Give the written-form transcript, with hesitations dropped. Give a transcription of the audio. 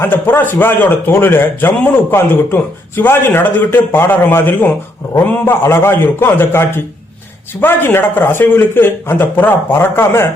அந்த புறா சிவாஜியோட தோளுல ஜம்முன்னு உட்கார்ந்துகிட்டும் சிவாஜி நடந்துகிட்டே பாடுற மாதிரியும் ரொம்ப அழகா இருக்கும் அந்த காட்சி. சிவாஜி நடக்கிற அசைவுகளுக்கு அந்த புறா பறக்காம